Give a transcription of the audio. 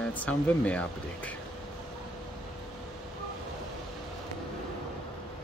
Jetzt haben wir mehr Blick.